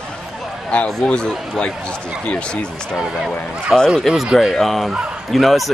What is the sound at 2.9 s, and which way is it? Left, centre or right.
Speech, centre.